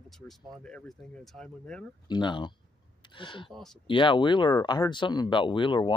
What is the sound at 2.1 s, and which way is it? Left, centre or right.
Speech, centre.